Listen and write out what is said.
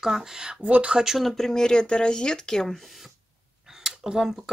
Вот хочу на примере этой розетки вам показать.